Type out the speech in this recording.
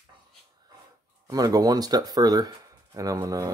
I'm going to go one step further and I'm going to